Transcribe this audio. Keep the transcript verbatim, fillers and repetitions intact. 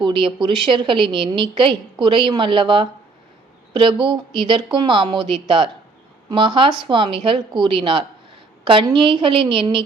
கூடிய புருஷர்களின் எண்ணிக்கை குறையுமல்லவா? பிரபு இதற்கும் ஆமோதித்தார். மகாசுவாமிகள் கூறினார், கன்யைகளின் எண்ணிக்கை.